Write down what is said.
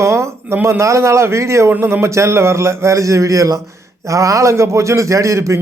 நம்ம 4 நாளாக வீடியோ ஒன்றும் நம்ம சேனலில் வரல. வேலை செய்ய வீடியோலாம் ஆள் எங்கே போச்சுன்னு தேடி இருப்பீங்க.